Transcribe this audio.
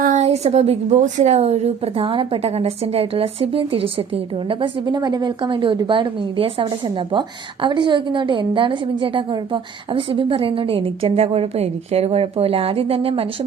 അപ്പോൾ ബിഗ് ബോസിലെ ഒരു പ്രധാനപ്പെട്ട കണ്ടസ്റ്റന്റ് ആയിട്ടുള്ള സിബിൻ തിരിച്ചെത്തിയിട്ടുണ്ട്. അപ്പോൾ സിബിനെ വരവേൽക്കാൻ വേണ്ടി ഒരുപാട് മീഡിയാസ് അവിടെ ചെന്നപ്പോൾ അവർ ചോദിക്കുന്നുണ്ട്, എന്താണ് സിബിൻ ചേട്ടാ കുഴപ്പം? അപ്പോൾ സിബിൻ പറയുന്നുണ്ട്, എനിക്കെന്താ കുഴപ്പം, എനിക്കൊരു കുഴപ്പമില്ല. ആദ്യം തന്നെ മനുഷ്യൻ